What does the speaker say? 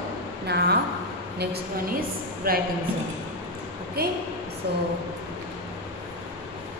Now next one is writing zone. Okay, so.